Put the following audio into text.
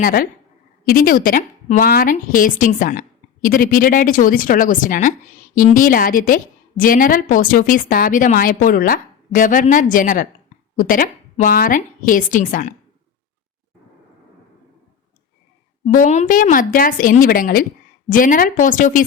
General. ഇതിന്റെ ഉത്തരം Warren Hastings ആണ്. ഇത് റിപ്പീറ്റഡ് ആയിട്ട് ചോദിച്ചിട്ടുള്ള ക്വസ്റ്റ്യൻ ആണ്. ഇന്ത്യയിൽ ആദ്യത്തെ general post office സ്ഥാപിതമായപ്പോഴുള്ള governor general. ഉത്തരം വാറൻ ഹേസ്റ്റിങ്സ് ആണ്. ബോംബെ, മദ്രാസ് എന്നിവിടങ്ങളിൽ general post office.